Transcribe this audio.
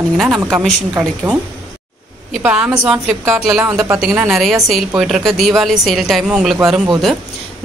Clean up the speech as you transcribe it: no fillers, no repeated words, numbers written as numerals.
பண்ணிங்கன்னா நம்ம கமிஷன் கிடைக்கும். இப்போ அமேசான், ஃப்ளிப்கார்ட்லலாம் வந்து பார்த்திங்கன்னா நிறையா சேல் போயிட்டுருக்கு. தீபாவளி சேல் டைமும் உங்களுக்கு வரும்போது.